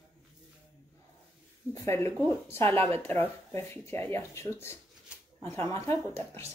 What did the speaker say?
ፈልጉ ሳላበጥረው በፊት ያያችሁት ማታ ማታ ቁጥርጥር።